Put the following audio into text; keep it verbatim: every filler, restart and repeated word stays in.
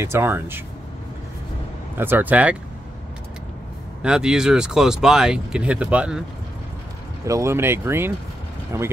It's orange. That's our tag. Now that the user is close by, you can hit the button. It'll illuminate green, and we